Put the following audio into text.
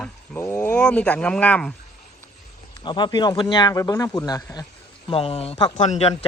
โอ้มีแต่งามๆเอาพาพี่น้องเพิ่นย่างไปเบิ่งทางพุ่นนะ หมองพักผ่อนหย่อนใจ